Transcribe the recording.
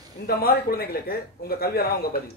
இந்த மாதிரி குழந்தைங்களுக்கு உங்க கல்வியாளர் உங்க பதில்.